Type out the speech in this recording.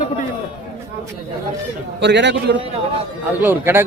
ஒரு கெடா குட்டி கொடு. அதுக்குள்ள ஒரு கெடா.